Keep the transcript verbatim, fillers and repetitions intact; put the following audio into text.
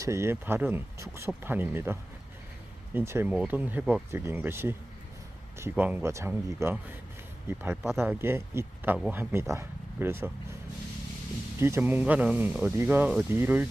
인체의 발은 축소판입니다. 인체의 모든 해부학적인 것이 기관과 장기가 이 발바닥에 있다고 합니다. 그래서 비전문가는 어디가 어디를